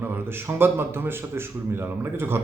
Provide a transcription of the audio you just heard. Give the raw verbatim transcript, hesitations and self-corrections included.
ভারতের সংবাদ মাধ্যমের সাথে সুর মিলালাম না, কিছু।